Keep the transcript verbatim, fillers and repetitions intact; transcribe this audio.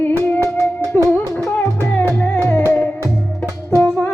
দুঃখ পেলে তোমার।